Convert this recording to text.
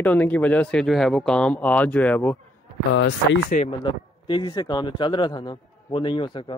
होने की वजह से जो है वो काम आज जो है वो सही से मतलब तेज़ी से काम जो चल रहा था ना वो नहीं हो सका।